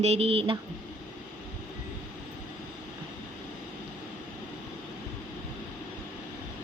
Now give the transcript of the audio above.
സുന്ദരി.